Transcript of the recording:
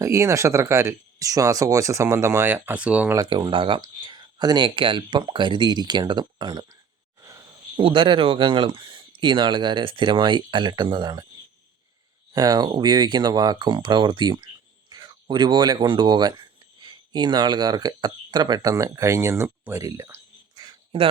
ഈ നക്ഷത്രക്കാരിൽ ശ്വാസകോശ സംബന്ധമായ അസുഖങ്ങളൊക്കെ ഉണ്ടാകാം. അതിനെയൊക്കെ അല്പം കരുതിയിരിക്കേണ്ടതും ആണ്. ഉദരരോഗങ്ങളും ഈ നാളുകാരെ സ്ഥിരമായി അലട്ടുന്നതാണ്. ഉപയോഗിക്കുന്ന വാക്കും പ്രവൃത്തിയും ഒരുപോലെ കൊണ്ടുപോകാൻ ഈ നാളുകാർക്ക് അത്ര പെട്ടെന്ന് കഴിഞ്ഞെന്നും വരില്ല. ഇതാണ്.